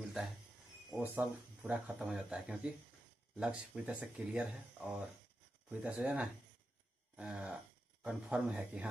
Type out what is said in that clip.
मिलता है, वो सब पूरा ख़त्म हो जाता है, क्योंकि लक्ष्य पूरी तरह से क्लियर है और पूरी तरह से है ना कंफर्म है कि हाँ।